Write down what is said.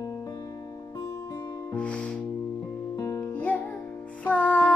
Hjem fra.